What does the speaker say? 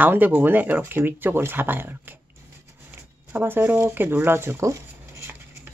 가운데 부분을 이렇게 위쪽으로 잡아요. 이렇게 잡아서 이렇게 눌러주고.